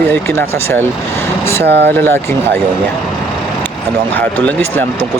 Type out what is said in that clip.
Ay kinakasal sa lalaking ayaw niya. Ano ang hatol ng Islam tungkol